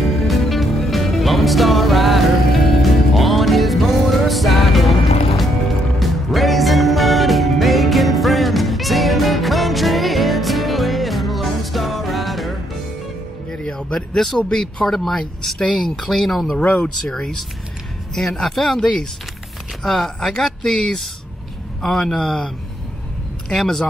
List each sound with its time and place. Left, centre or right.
0.0 s music: centre
5.9 s music: centre
13.5 s music: centre
13.9 s speech: centre
16.6 s speech: left
18.1 s speech: centre
23.5 s speech: centre